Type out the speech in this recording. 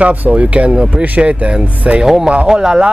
So you can appreciate and say oh my, oh la la.